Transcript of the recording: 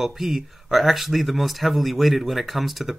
are actually the most heavily weighted when it comes to the